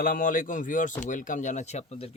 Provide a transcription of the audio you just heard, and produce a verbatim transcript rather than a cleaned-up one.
আসসালামু আলাইকুম viewers, welcome জানাচ্ছি আপনাদেরকে।